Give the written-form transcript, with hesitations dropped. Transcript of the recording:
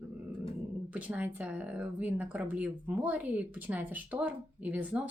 Починається він на кораблі в морі, починається шторм, і він знов.